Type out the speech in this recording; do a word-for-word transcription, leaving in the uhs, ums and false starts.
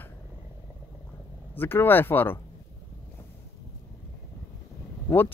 Закрывай фару. Вот.